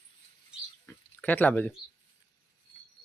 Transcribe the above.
કેટલા બાજુ?